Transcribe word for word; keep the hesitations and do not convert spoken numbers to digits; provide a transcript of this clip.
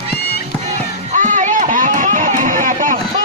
Ayo. Tangannya di belakang.